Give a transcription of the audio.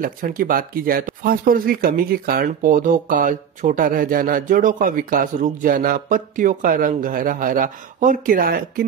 लक्षण की बात की जाए तो फास्फोरस की कमी के कारण पौधों का छोटा रह जाना, जड़ों का विकास रुक जाना, पत्तियों का रंग गहरा हरा और किनारे।